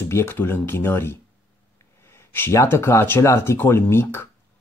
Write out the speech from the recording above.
Subiectul închinării. Și iată că acel articol mic